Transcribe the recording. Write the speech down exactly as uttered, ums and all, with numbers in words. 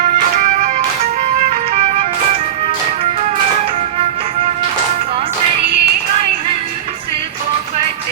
કોસરીએ કાંઈ હંસ પોપટ.